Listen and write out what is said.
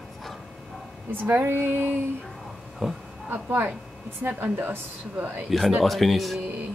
It's very apart. It's not on the os. Behind the os penis.